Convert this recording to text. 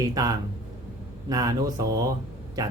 Taṃ nānuso ca